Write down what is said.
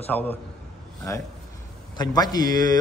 Sau thôi. Đấy. Thành vách thì.